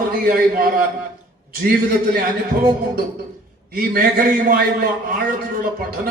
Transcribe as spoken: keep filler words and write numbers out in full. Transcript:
മാതൃകയായി മാറാൻ ജീവിതത്തിലെ അനുഭവം കൊണ്ടും ഈ മേഖലയുമായുള്ള ആഴത്തിലുള്ള പഠനം.